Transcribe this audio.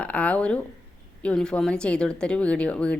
ആ ഒരു യൂണിഫോമിന് ചെയ്തു കൊടുത്തൊരു വീഡിയോ.